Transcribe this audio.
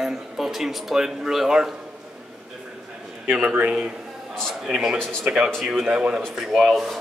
And both teams played really hard. You remember any moments that stuck out to you in that one that was pretty wild?